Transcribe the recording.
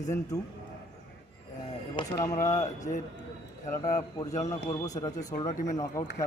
Season 2। এবছর আমরা যে খেলাটা পরিচালনা করব সেটা হচ্ছে 16টা টিমের নকআউট খেলা।